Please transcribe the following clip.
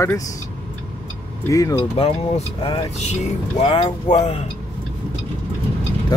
Y nos vamos a Chihuahua.